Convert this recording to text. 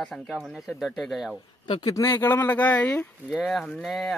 संख्या होने से डटे गया वो। तो कितने एकड़ में लगाया है ये? ये हमने।